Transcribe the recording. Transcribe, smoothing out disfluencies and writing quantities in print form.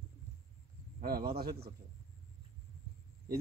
হ্যাঁ, বাতাসে তো চলছে।